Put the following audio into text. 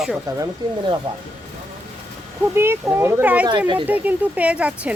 করতে হবে। আমি 3 দিনের অফার। খুবই কম প্রাইসের মধ্যে কিন্তু পেয়ে যাচ্ছেন।